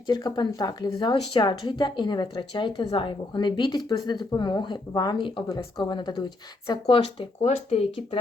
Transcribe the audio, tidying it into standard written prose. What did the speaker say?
П'ятірка пентаклів. Заощаджуйте і не витрачайте зайвого. Не бійтесь просити допомоги, вам її обов'язково нададуть. Це кошти, кошти, які треба.